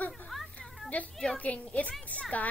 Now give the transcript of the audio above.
Just joking, it's Sky.